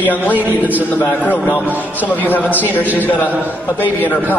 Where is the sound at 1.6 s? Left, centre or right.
Right.